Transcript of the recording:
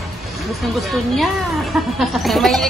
Gustong gusto niya. Mahilig.